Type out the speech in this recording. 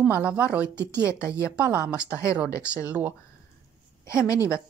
Jumala varoitti tietäjiä palaamasta Herodeksen luo. He menivät.